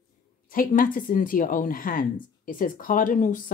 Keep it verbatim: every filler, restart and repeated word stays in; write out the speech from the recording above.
Take matters into your own hands. It says cardinal